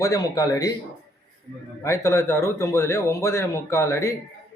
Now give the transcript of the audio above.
9.75 அடி, 1969லேயே 9.75 அடி.